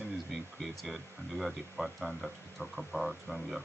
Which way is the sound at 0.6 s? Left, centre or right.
Centre.